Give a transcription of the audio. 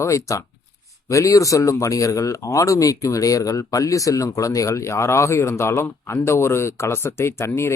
வைத்தான். வெளியூர் செல்லும் வணிகர்கள், ஆடு மேய்க்கும் இடையர்கள், பள்ளி செல்லும் குழந்தைகள் யாராக இருந்தாலும் அந்த ஒரு கலசத்தை தண்ணீரை.